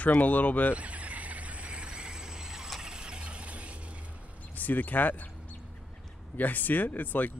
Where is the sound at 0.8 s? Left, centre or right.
Right.